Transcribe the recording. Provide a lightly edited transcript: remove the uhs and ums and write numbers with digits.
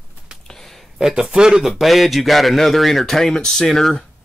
At the foot of the bed, you've got another entertainment center.